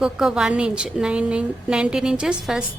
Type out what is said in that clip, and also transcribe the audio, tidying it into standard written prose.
ఒక 1 inch 19 inches first.